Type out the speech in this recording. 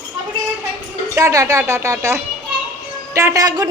Tata tata tata tata, good.